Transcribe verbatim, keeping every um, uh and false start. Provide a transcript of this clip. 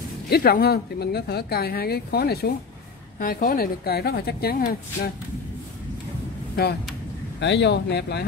Ít rộng hơn thì mình có thể cài hai cái khối này xuống. Hai khối này được cài rất là chắc chắn ha. Đây. Rồi, để vô nẹp lại.